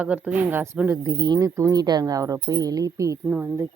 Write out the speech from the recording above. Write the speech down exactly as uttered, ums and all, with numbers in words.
பார்க்குறதுக்கு எங்கள் ஹஸ்பண்டு திடீர்னு தூங்கிட்டாங்க. அவரை போய் எழுப்பி இட்டுன்னு வந்து.